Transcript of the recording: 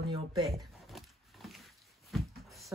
On your bed.